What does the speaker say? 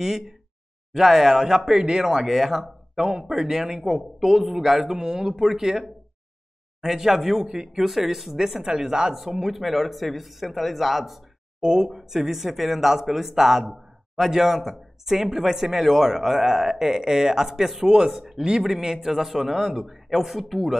E já era, já perderam a guerra, estão perdendo em todos os lugares do mundo, porque a gente já viu que os serviços descentralizados são muito melhores que serviços centralizados ou serviços referendados pelo Estado. Não adianta, sempre vai ser melhor. As pessoas livremente transacionando é o futuro.